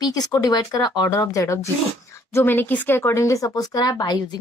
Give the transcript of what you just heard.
P किसको divide करा? Order of Z of G को, जो मैंने किसके अकॉर्डिंगली सपोज करा है? By using.